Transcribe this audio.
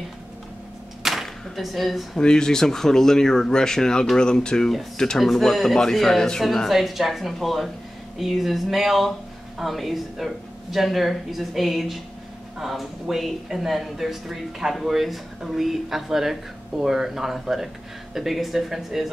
What this is. And they're using some sort of linear regression algorithm to determine what the body fat is from that. Seven Sites, Jackson and Pollock. It uses male, it uses gender, uses age, weight, and then there's three categories: elite, athletic, or non-athletic. The biggest difference is